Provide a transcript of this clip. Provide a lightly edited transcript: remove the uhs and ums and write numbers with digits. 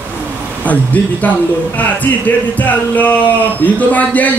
Àìdébi tá ń lọ. Àti ìdébi tá ń lọ. Èyí tó bá jẹ́.